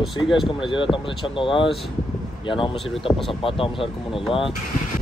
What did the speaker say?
Sí, guys, como les digo, estamos echando gas. Ya no vamos a ir ahorita para Zapata, vamos a ver cómo nos va.